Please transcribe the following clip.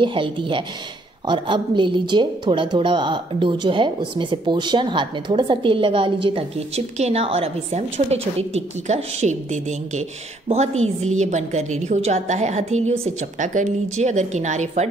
Healthy है। और अब ले लीजिए थोड़ा थोड़ा डो जो है उसमें से पोर्शन, हाथ में थोड़ा सा तेल लगा लीजिए ताकि ये चिपके ना। और अब इसे हम छोटे छोटे टिक्की का शेप दे देंगे। बहुत ही ईजिली ये बनकर रेडी हो जाता है। हथेलियों से चपटा कर लीजिए, अगर किनारे फट